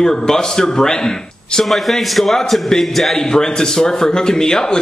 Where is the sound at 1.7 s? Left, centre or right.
Centre.